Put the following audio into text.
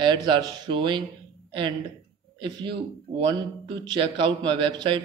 Ads are showing. And if you want to check out my website,